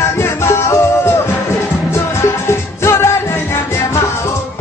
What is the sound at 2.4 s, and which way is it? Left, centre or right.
Music, left.